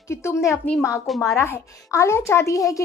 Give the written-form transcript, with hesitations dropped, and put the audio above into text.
कि तुमने अपनी माँ को मारा है। आलिया चाहती है कि